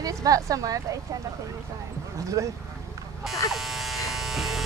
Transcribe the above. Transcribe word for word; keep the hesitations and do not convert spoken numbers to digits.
It's about somewhere, but he turned up in his own. Did he?